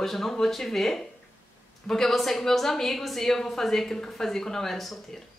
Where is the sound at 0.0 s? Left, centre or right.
Centre.